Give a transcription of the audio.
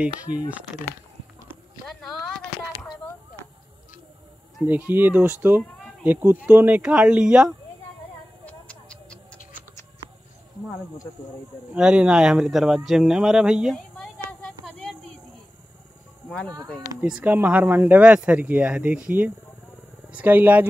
देखिए इस तरह। देखिए दोस्तों, ये कुत्तों ने काट लिया। अरे ना, हमारे दरवाजे में ना हमारा भैया। इसका महारमंडवा सर गया है। देखिए इसका इलाज।